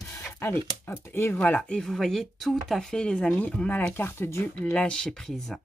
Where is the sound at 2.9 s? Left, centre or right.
Centre.